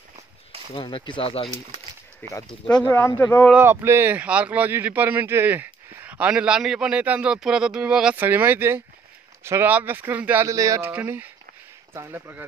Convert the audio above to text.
तुम्हाला नक्कीच आज आम्ही एक अद्भुत गोष्ट दाखवणार तसं आमच्या जवळ आपले आर्कॉलॉजी डिपार्टमेंटचे आणि लांडगे पण आहे, त्यांचा पुरातत्व विभागात सगळी माहिती आहे, सगळा अभ्यास करून ते आलेले या ठिकाणी. चांगल्या प्रकारे.